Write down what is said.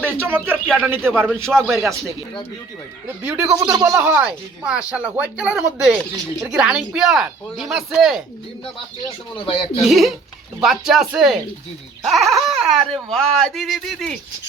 এই চমৎকার পেয়ারটা নিতে পারবেন সোহাগ ভাইয়ের কাছ থেকে। এটা বিউটি ভাই। এটা বিউটি কবুতর বলা হয়, মাশাআল্লাহ, হোয়াইট কালারের মধ্যে। এটা কি রানিং পেয়ার? ডিম আছে? ডিম না, বাচ্চা আছে মনে হয় ভাই একটা। কি বাচ্চা আছে? জি জি। আরে ভাই, দিদি দিদি।